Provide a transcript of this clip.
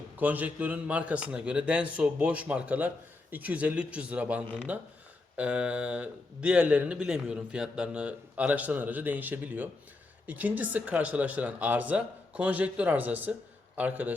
Konjektörün markasına göre Denso, Bosch markalar 250-300 lira bandında. Diğerlerini bilemiyorum, fiyatlarını araçtan araca değişebiliyor. İkinci sık karşılaşılan arıza konjektör arızası arkadaşlar.